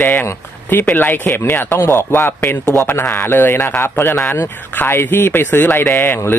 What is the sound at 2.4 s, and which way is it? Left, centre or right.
Speech, centre.